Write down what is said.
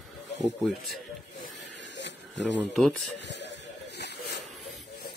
O puiuțe. Rămân toți.